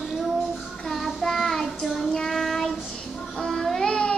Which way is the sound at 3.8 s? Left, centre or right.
Centre.